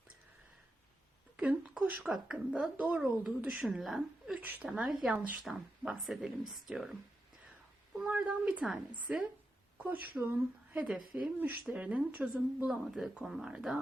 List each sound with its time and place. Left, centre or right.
1.4 s speech: centre
4.4 s speech: right
4.7 s speech: centre
5.0 s speech: centre
5.5 s speech: centre
8.1 s speech: centre
9.7 s speech: right
12.8 s speech: centre